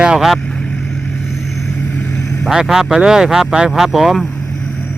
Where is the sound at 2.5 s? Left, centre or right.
Centre.